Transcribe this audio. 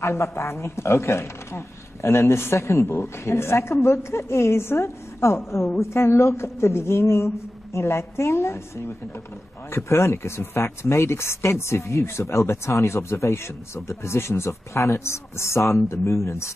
Al-Battani. Okay. And then this second book here. And the second book is, we can look at the beginning in Latin. I see we can open it. Copernicus, in fact, made extensive use of Al-Battani's observations of the positions of planets, the sun, the moon and